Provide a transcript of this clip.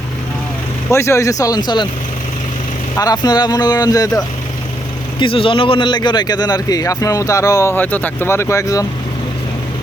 হয়েছে হয়েছে, চলেন চলেন। আর আপনারা মনে করেন যে কিছু জনগণের লেগেও রেখে দেন আর কি, আপনার মতো আরো হয়তো থাকতে পারে কয়েকজন।